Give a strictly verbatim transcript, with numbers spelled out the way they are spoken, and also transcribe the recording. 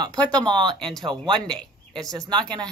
Put them all into one day. It's just not gonna